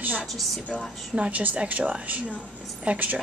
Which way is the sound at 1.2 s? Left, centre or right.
Right.